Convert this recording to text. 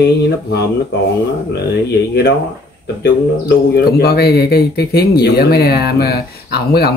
Như nắp hòm nó còn á, là cái gì cái đó tập trung đó đu vô đó. Cũng có cái khiến gì đó mấy ông biết ông.